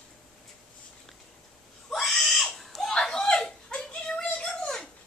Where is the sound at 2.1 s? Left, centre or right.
Centre.